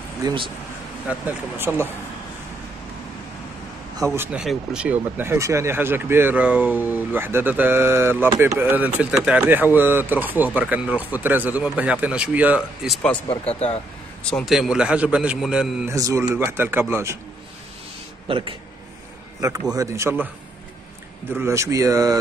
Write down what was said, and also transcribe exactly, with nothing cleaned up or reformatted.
اليوم نعطينا لكم ان شاء الله. ها واش تنحيو كل شيء وما تنحيوش، يعني حاجة كبيرة. والواحد هذا la pipe، هذا الفلتر تاع الريحة وترخفوه بركة، نرخفو treize هذوما باه يعطينا شوية espace بركة تاع سنتيم ولا حاجة باه نجمو نهزو الواحد تاع ال câblage برك. ركبوا هذه ان شاء الله، نديروا لها شوية.